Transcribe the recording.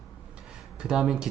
그 다음엔.